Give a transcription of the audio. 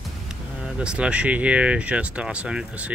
The slushy here is just awesome. You can see.